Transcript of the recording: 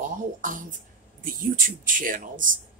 All of the YouTube channels.